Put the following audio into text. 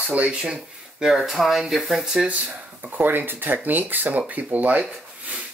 Oscillation. There are time differences according to techniques and what people like.